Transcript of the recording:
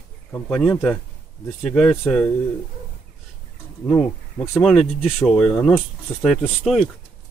Компонента достигается, ну, максимально дешевое. Оно состоит из стоек.